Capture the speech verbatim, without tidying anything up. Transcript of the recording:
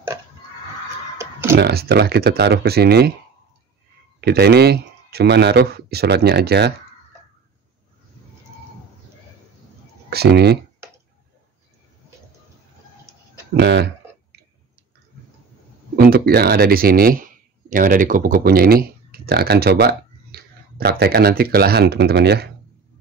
Nah, setelah kita taruh ke sini, kita ini cuma naruh isolatnya aja ke sini. Nah, untuk yang ada di sini, yang ada di kupu-kupunya ini, kita akan coba praktekkan nanti ke lahan teman-teman ya.